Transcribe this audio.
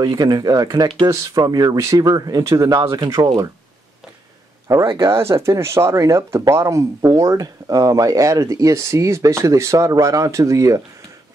You can connect this from your receiver into the Naza controller. Alright guys, I finished soldering up the bottom board. I added the ESCs. Basically they solder right onto the